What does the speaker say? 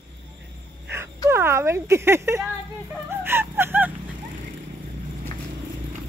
หมาเป็นเกย์